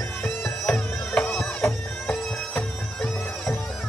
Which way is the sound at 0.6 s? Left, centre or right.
Centre.